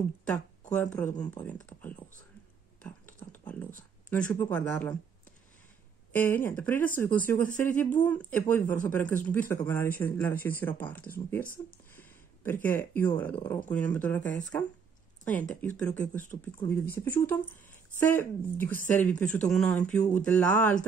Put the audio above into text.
Brutta, però dopo un po' è diventata pallosa, tanto tanto pallosa, non riuscivo più a guardarla. E niente, per il resto vi consiglio questa serie TV e poi vi farò sapere anche Snowpiercer, che me la recensirò a parte Snowpiercer, perché io l'adoro, quindi non vedo l'ora che esca. E niente, io spero che questo piccolo video vi sia piaciuto. Se di questa serie vi è piaciuta una in più dell'altra,